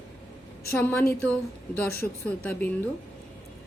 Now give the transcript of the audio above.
সম্মানিত দর্শক শ্রোতাবৃন্দ,